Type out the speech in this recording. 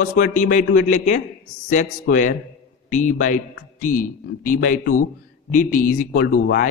Square t by two એટલે કે sec square t by two dt is equal to y.